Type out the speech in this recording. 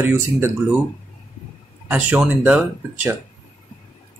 Using the glue as shown in the picture.